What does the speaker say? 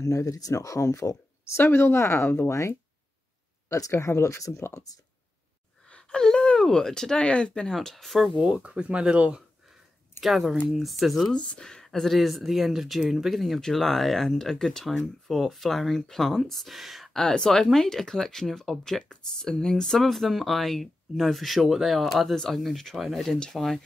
And know that it's not harmful. So with all that out of the way, let's go have a look for some plants. Hello! Today I've been out for a walk with my little gathering scissors, as it is the end of June, beginning of July, and a good time for flowering plants. So I've made a collection of objects and things. Some of them I know for sure what they are, others I'm going to try and identify.